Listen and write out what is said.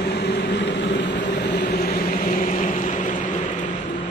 (no speech)